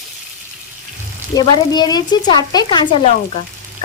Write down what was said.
এবারে দিয়ে দিচ্ছি 4টে কাঁচা লঙ্কা।